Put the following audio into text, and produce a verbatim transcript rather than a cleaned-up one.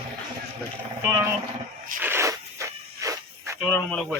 ચોરાણું, ચોરાણું માં લખો.